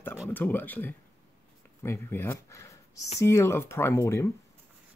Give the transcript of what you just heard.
That one at all, actually. Maybe we have. Seal of Primordium.